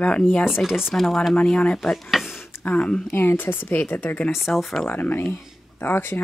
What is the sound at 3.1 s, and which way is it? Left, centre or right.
Speech, left.